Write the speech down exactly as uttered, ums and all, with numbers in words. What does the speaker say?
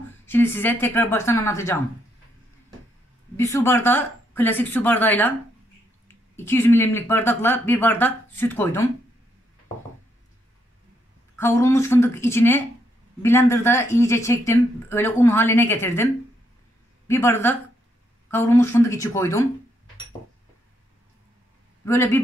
Şimdi size tekrar baştan anlatacağım. Bir su bardağı, klasik su bardağıyla iki yüz milimlik bardakla bir bardak süt koydum. Kavrulmuş fındık içini blenderda iyice çektim. Öyle un haline getirdim. Bir bardak kavrulmuş fındık içi koydum. Böyle bir